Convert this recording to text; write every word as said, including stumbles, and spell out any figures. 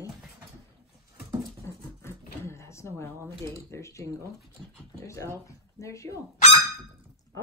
That's Noel on the gate. There's Jingle. There's Elf. There's Yule.